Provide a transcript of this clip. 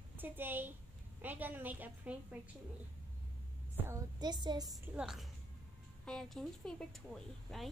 Today, we're gonna make a prank for Chinny. So this is, look, I have Chinny's favorite toy, right?